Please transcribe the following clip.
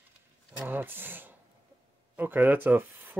Oh, that's okay. That's a